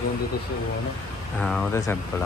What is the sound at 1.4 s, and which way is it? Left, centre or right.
Speech, centre.